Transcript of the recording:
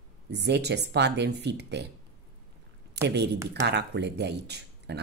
10 spade înfipte. Te vei ridica, racule, de aici. În